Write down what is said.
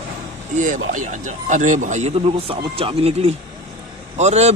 ये भाई आजा। अरे भाई ये तो बिल्कुल साबुत चाबी निकली। अरे।